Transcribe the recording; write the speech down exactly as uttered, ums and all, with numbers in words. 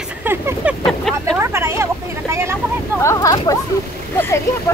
Ah, mejor para ella, porque si le cae el agua no. Ajá, pues sí. No te dije, pues.